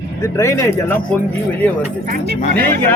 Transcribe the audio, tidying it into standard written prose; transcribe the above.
இது ட்ரைனேஜ் எல்லாம் பொங்கி வெளியே வருது. நீங்க.